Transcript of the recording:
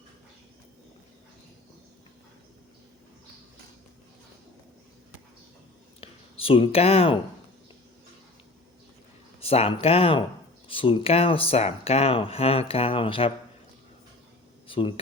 09 39 09 39 59 นะครับ 0